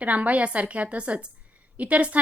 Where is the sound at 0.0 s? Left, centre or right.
Right.